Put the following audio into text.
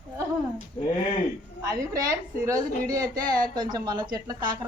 అది ఫ్రెండ్స్, ఈరోజు వీడియో అయితే కొంచెం మన చెట్ల కాకర.